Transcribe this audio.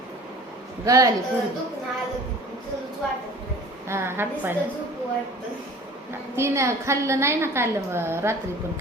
गळाली पोरगी. दुखणं आलं की चलूच वाटत नाही. हा, हात पाय. नुसतं झोपू वाटतं. तिनं खाल्लं नाही ना काल रात्री पण.